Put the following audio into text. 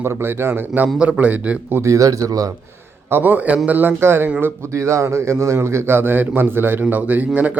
Number plate ആണ്. Number plate പുതിയത് അടിച്ചിട്ടുള്ളതാണ്. അപ്പോൾ എന്തെല്ലാം കാര്യങ്ങൾ പുതിയതാണ് എന്ന് നിങ്ങൾക്ക് കഥയായിട്ട് മനസ്സിലായിട്ടുണ്ടാവും. ഇങ്ങനെ.